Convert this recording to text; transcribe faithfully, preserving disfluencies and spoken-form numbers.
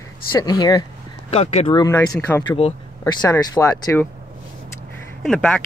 Sitting here, got good room, nice and comfortable. Our center's flat too. In the back.